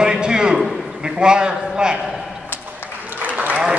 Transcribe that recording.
22, McGuire Fleck.